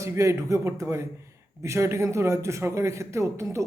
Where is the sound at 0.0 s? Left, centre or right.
Right.